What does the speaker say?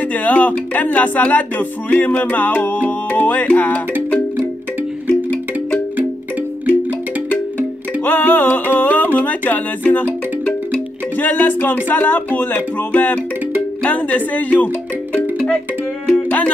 Dehors aime la salade de fruits, maman, oh, eh, ah. Oh, oh, oh, maman, je laisse comme ça là pour les proverbes. Un de ces jours. Un